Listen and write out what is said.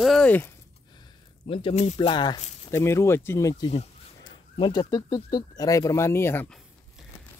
อ้ย เหมือนจะมีปลา แต่ไม่รู้ว่าจริงไม่จริง เหมือนจะตึกตึกตึกอะไรประมาณนี้ครับ